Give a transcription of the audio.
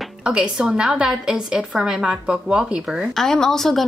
Okay, so now that is it for my MacBook wallpaper. I am also gonna